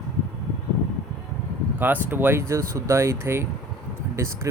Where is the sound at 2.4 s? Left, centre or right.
Right.